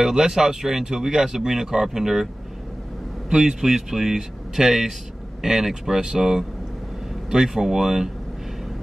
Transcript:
Let's hop straight into it. We got Sabrina Carpenter, Please, Please, Please, Taste, and Espresso. 3 for 1.